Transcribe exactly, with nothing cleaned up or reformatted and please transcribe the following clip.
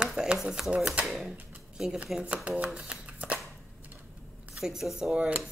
What's the Ace of Swords here? King of Pentacles, Six of Swords.